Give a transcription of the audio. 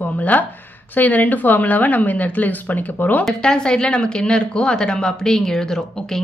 Formula. So இந்த ரெண்டு ஃபார்முலாவை நம்ம இந்த இடத்துல யூஸ் பண்ணிக்க போகிறோம். லெஃப்ட் ஹேண்ட் சைடில் நமக்கு என்ன இருக்கோ அதை நம்ம அப்படியே இங்கே எழுதுறோம். ஓகே.